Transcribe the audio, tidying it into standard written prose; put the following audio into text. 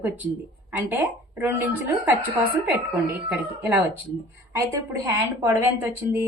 వచ్చింది. అంటే 2 ఇంచులు ఖర్చు కోసం పెట్టుకోండి. ఇక్కడికి ఇలా వచ్చింది. అయితే ఇప్పుడు హ్యాండ్ పొడవు ఎంత వచ్చింది?